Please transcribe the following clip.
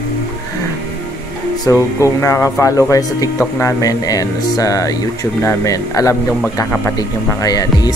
So, kung nakaka-follow kayo sa TikTok namin and sa YouTube namin, alam nyo magkakapatid yung mga yan.